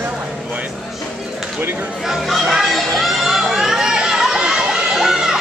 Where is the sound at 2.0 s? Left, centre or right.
Centre.